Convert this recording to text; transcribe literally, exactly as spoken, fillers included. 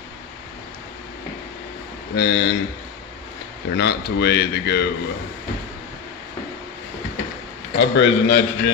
Then they're not the way to go. I braze the nitrogen.